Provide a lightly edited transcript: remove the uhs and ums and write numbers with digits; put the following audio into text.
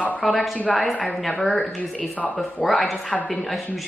Product, you guys. I've never used Aesop before. I just have been a huge